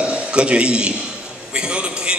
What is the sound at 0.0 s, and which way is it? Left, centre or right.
A man's voice, right.